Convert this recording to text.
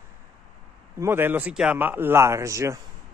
Il modello si chiama Large.